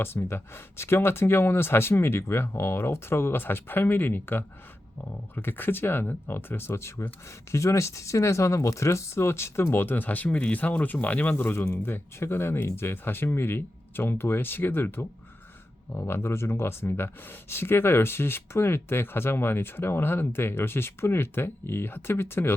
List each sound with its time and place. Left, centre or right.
0.0 s speech: left